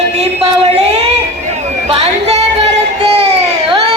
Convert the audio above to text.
ದೀಪಾವಳಿ ಬಂದೇ ಬರುತ್ತೆ.